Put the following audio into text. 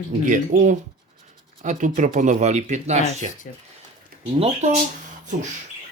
GU, a tu proponowali 15. No to cóż.